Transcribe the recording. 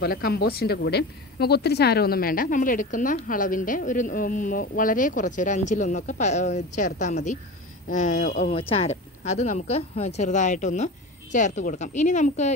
പോലെ കമ്പോസ്റ്റിൻ്റെ കൂടെ നമുക്ക് ഒത്തിരി ചാരമൊന്നും വേണ്ട, നമ്മൾ എടുക്കുന്ന അളവിൻ്റെ ഒരു വളരെ കുറച്ച്, ഒരു 5-ലൊന്നൊക്കെ ചേർത്താൽ മതി ചാരം. അത് നമുക്ക് ചെറുതായിട്ടൊന്ന് ചേർത്ത് കൊടുക്കാം. ഇനി നമുക്ക്